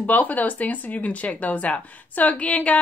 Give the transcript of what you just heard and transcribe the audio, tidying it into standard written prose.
Both of those things so you can check those out. So again, guys,